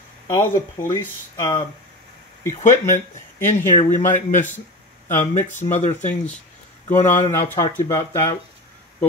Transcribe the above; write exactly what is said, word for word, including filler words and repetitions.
All the police uh, equipment in here. We might miss, uh, mix some other things going on, and I'll talk to you about that. But